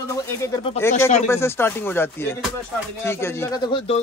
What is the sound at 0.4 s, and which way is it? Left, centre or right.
Speech, centre.